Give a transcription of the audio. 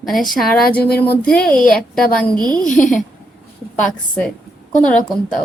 মানে সারা জমির মধ্যে এই একটা বাঙ্গি পাকছে কোন রকম তাও।